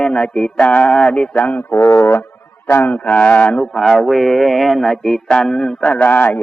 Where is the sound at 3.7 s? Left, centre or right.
Centre.